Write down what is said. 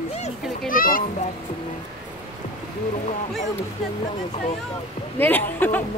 Kilikili ko. Uy, ubos na agad sa'yo.